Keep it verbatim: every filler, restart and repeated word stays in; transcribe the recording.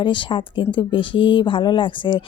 স্বাদ কিন্তু বেশি ভালো লাগছে।